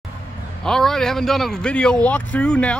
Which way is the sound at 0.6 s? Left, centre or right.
Centre.